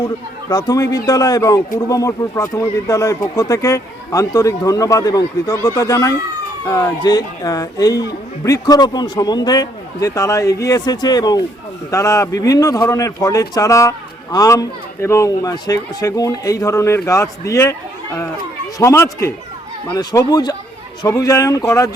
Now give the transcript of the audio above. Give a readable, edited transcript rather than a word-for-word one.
প্রাথমিক বিদ্যালয় এবং পূর্ব মোরপুর প্রাথমিক বিদ্যালয়ের পক্ষ থেকে আন্তরিক ধন্যবাদ এবং কৃতজ্ঞতা জানাই যে এই বৃক্ষরোপণ সম্বন্ধে যে তারা এগিয়ে এসেছে এবং তারা বিভিন্ন ধরনের ফলের চারা, আম এবং সেগুন এই ধরনের গাছ দিয়ে সমাজকে মানে সবুজায়ন করার।